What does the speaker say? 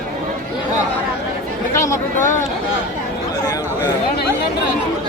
ಹಿಡ್ಕೊಳಮ್ಮ ದುಡ್ಡು.